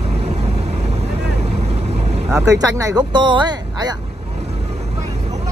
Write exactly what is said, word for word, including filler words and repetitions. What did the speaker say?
À, cây chanh này gốc to ấy anh ạ.